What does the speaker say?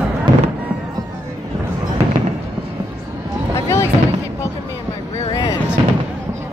I feel like somebody keep poking me in my rear end.